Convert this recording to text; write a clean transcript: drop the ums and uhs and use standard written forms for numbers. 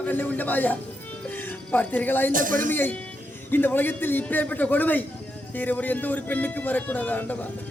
வெள்ளை உண்டவாயா, பார்த்தீர்களா இந்த கொடுமையை? இந்த உலகத்தில் இப்பேற்பட்ட கொடுமை வேறு ஒரு எந்த ஒரு பெண்ணுக்கு வரக்கூடாது ஆண்டவா.